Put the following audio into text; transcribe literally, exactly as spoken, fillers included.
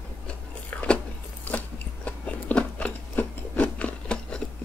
(no speech)